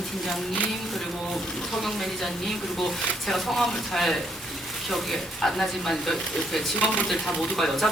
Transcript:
팀장님, 그리고 성영 매니저님, 그리고 제가 성함을 잘 기억이 안 나지만 이렇게 직원분들 다 모두가 여자.